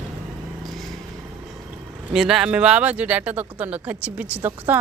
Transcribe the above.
మీ బాబా చూడు ఎట్ట తొక్కుతుండో, కచ్చి పిచ్చి తొక్కుతా.